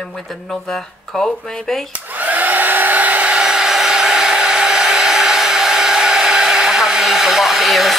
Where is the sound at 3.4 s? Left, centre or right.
Centre.